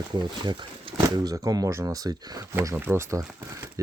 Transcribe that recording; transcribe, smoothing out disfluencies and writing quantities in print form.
Такой от, як рюкзаком можна носити, можна просто.